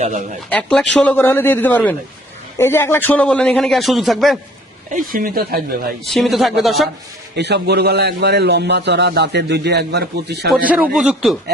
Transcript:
যাবে ভাই। 1,16,000 করে হলে দিয়ে দিতে পারবেন। এই যে 1,16,000 বললেন, এখানে কি আর সুযোগ থাকবে? এই সীমিত থাকবে ভাই। সীমিত থাকবে দর্শক। এইসব গরুগুলা একবারে লম্বা চড়া, দাঁতে দুইটি একবারে 25 25-এর উপযুক্ত।